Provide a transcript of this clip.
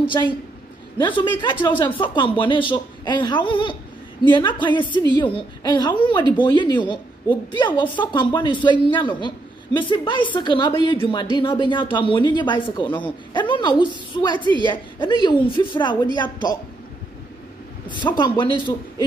Nkyɛn. Nanso meka kyerɛ wo sɛ mfa kwanbɔne so, ɛnha wo ho nea n'akwan asi ne yie ho, ɛnha wo ho ɔdebɔneyɛni ho, obi a wɔfa kwanbɔne so anya ne ho. Mese bicycle na wobɛyɛ adwumaden na wobɛnya atɔ ama w'ani nye bicycle no ho. Ɛno na wo sweat yɛ, ɛno yɛ wo mfifire a wode atɔ. Fa kwanbɔne so.